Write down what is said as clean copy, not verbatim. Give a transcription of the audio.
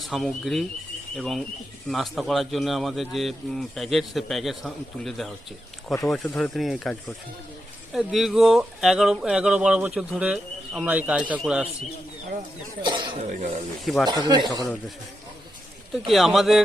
সামগ্রী এবং নাস্তা করার জন্য আমাদের যে প্যাকেট, সে প্যাকেট তুলে দেওয়া হচ্ছে। কত বছর ধরে তিনি এই কাজ করছেন? এই দীর্ঘ 11-12 বছর ধরে আমরা এই কাজটা করে আসছি। কি বার্তা দেবেন সকলের উদ্দেশ্যে? তো কি আমাদের।